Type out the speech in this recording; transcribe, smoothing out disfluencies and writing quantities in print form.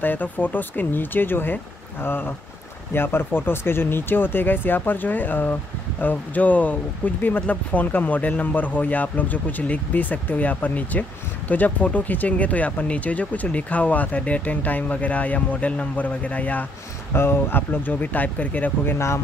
है तो फ़ोटोज़ के नीचे जो है यहाँ पर फ़ोटोज़ के जो नीचे होते हैं गाइस, यहाँ पर जो है जो कुछ भी मतलब फ़ोन का मॉडल नंबर हो या आप लोग जो कुछ लिख भी सकते हो यहाँ पर नीचे। तो जब फ़ोटो खींचेंगे तो यहाँ पर नीचे जो कुछ लिखा हुआ आता है date and time वगैरह या मॉडल नंबर वगैरह या आप लोग जो भी टाइप करके रखोगे नाम।